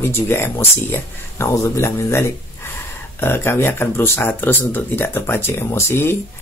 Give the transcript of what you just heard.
Juga emosi ya. Nauzubillah min dzalik. Kami akan berusaha terus untuk tidak terpancing emosi.